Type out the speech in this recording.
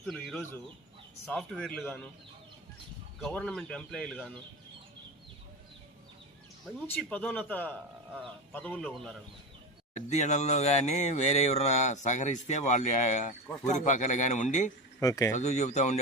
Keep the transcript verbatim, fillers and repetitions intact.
వ్యక్తులు ఈరోజు సాఫ్ట్వేర్లు గాను, గవర్నమెంట్ ఎంప్లాయీలు గాను మంచి పదోన్నత ఆ, పదవుల్లో ఉన్నారన్నమాట. పెద్ద ఇళ్లలో కానీ వేరే ఎవరైనా సహకరిస్తే వాళ్ళు ఊరి పక్కన కానీ ఉండి ఓకే చదువు చెబుతూ ఉండే.